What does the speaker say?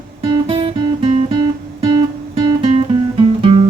(no speech)